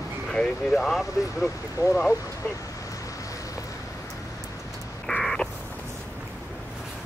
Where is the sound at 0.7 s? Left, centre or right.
Centre.